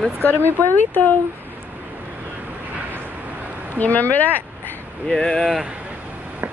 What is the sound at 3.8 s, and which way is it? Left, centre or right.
Speech, left.